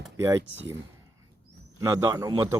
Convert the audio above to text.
5-7. На даному.